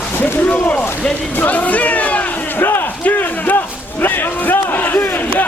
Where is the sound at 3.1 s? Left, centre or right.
Left.